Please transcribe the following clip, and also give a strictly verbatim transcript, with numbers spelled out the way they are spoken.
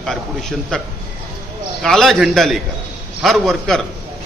Corporation तक काला झंडा लेकर हर वर्कर।